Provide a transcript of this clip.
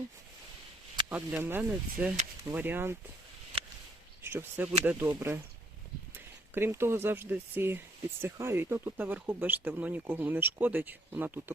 А для мене це варіант, що все буде добре. Крім того, завжди ці підсихають. Ну, тут наверху, бачите, воно нікому не шкодить. Вона тут.